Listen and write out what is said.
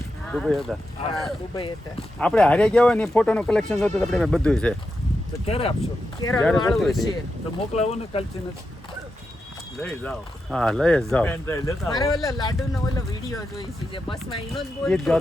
Dubai હતા. હા, Dubai હતા. આપણે હારે ગયા હોય ને એ ફોટોનું કલેક્શન જોતું તો આપણે બધું છે. તો ક્યારે આપશો? જ્યારે કેરળ વાળું જોતું હોય છે. તો મોકલાવો ને કાલથી ને લઈ જાઓ. હા, લઈ જ જાઓ. પેન ડ્રાઈવ લેતા મારે ઓલા લાડુનો ઓલો વિડીયો જોઈ છે જે બસમાં એનો જ બોલ. ગીત.